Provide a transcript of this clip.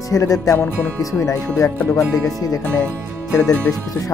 ছেলেদের তেমন কোনো কিছুই নাই, শুধু একটা দোকান দেখেছি যেখানে ছেলেদের বেশ কিছু।